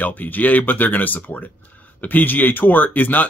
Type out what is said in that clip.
LPGA, but they're going to support it. The PGA Tour is not